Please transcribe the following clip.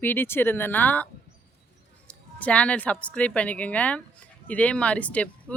பிடிச்சிருந்தனா channel subscribe பண்ணிக்கோங்க. இதே மாதிரி ஸ்டெப்பு.